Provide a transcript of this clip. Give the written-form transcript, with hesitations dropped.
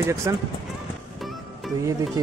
Junction. तो ये देखिए।